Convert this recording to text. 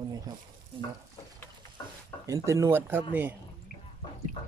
นี่ครับ เห็นแต่หนวดครับนี่